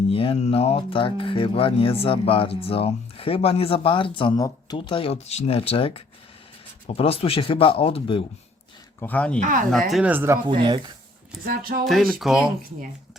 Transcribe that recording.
No tak chyba nie za bardzo. Chyba nie za bardzo. No tutaj odcineczek po prostu się chyba odbył. Kochani, Ale na tyle zdrapuniek. Zacząłeś pięknie.